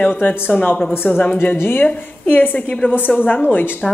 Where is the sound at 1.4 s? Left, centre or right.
Left.